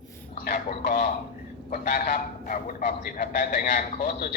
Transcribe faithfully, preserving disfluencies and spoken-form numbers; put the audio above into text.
ครับผมก็ คนตาครับอาวุธออมสินครับใต้สายงานโค้ชสุ